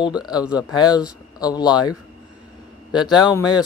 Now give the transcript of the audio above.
Of the paths of life, that thou mayest.